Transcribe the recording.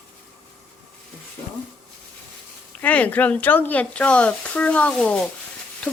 됐어. 할머니, 그럼 저기에 저 풀하고.